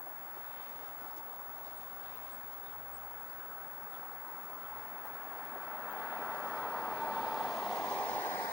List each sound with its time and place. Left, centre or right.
5.4 s vehicle: centre
7.9 s train: centre